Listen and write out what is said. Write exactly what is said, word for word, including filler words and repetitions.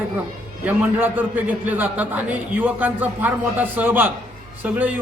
कार्यक्रम या मंडळातर्फे घेतले जातात आणि युवकांचा फार मोठा सहभाग सगळे.